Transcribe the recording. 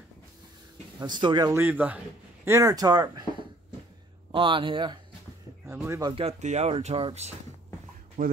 I've still got to leave the inner tarp on here. I believe I've got the outer tarps.